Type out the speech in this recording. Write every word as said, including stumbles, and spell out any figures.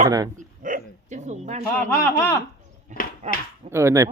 นะ จะส่งบ้าน พ่อพ่อพ่อ เออใน